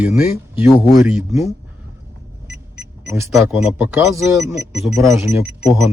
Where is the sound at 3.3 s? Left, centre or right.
Centre.